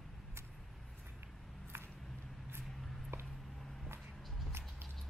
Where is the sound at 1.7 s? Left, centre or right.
Right.